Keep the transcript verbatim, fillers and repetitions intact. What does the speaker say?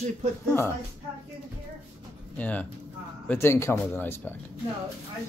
Usually put this Huh. ice pack in here. Yeah. Uh, But it didn't come with an ice pack. No, I.